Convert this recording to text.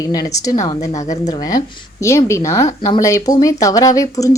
நினச்சிட்டு நான் வந்து நகர்ந்துருவேன். ஏன் அப்படின்னா நம்மளை எப்போவுமே தவறாகவே புரிஞ்சு.